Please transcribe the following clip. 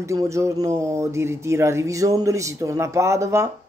Ultimo giorno di ritiro a Rivisondoli, si torna a Padova.